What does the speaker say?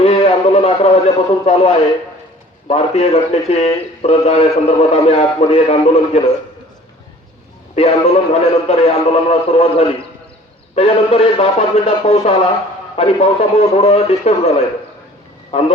हे आंदोलन 11 वाजल्यापासून चालू आहे. भारतीय घटनेची प्रत जाळण्यासंदर्भात आम्ही आतमध्ये एक आंदोलन केलं. ते आंदोलन झाल्यानंतर या आंदोलनाला सुरुवात झाली. त्याच्यानंतर एक 10-5 मिनिटात पाऊस आला आणि पावसामुळे थोडं डिस्टर्ब झालंय आंदोलन.